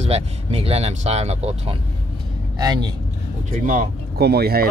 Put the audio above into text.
Míg le nem szállnak otthon. Ennyi. Úgyhogy ma komoly helyre.